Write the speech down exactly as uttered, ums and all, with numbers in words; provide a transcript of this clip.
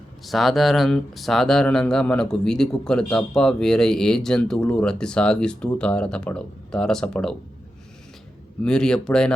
సాధారణ సాధారణంగా మనకు వీధి కుక్కలు తప్ప వేరే ఏ జంతువులు రతి సాగిస్తూ తారతపడవు తారసపడవు. మీరు ఎప్పుడైనా.